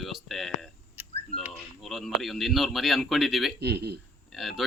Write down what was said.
ವ್ಯವಸ್ಥೆ ಒಂದು 101 ಮರಿ, ಒಂದು 200 ಮರಿ ಅಂದ್ಕೊಂಡಿದ್ದೀವಿ. ಹ್ಮ್ ಹ್ಮ್. ದೊಡ್ಡ.